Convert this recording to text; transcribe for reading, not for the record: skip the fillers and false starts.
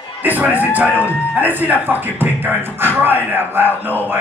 This one is entitled, and let's see that fucking pick going for crying out loud, Norway.